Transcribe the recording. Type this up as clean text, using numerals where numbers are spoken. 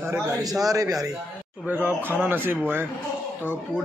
सारे प्यारे, सारे प्यारे। सुबह का अब खाना नसीब हुआ है तो।